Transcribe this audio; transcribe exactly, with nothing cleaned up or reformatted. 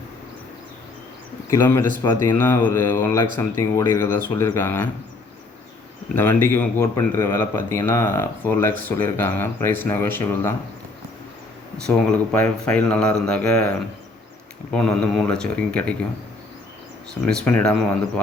Kilometres பார்த்தீங்கன்னா ஒரு one lakh something ஓடி இருக்கிறதா சொல்லியிருக்காங்க. இந்த வண்டிக்கு இவங்க கோட் பண்ணுற விலை பார்த்தீங்கன்னா ஃபோர் லேக்ஸ் சொல்லியிருக்காங்க. ப்ரைஸ் நெகோஷியபிள் தான். ஸோ உங்களுக்கு ப ஃபைல் நல்லா இருந்தாக்க லோன் வந்து மூணு லட்சம் வரைக்கும் கிடைக்கும். ஸோ மிஸ் பண்ணிடாமல் வந்து.